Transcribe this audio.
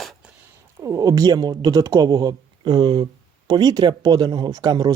об'єму додаткового повітря, поданого в камеру.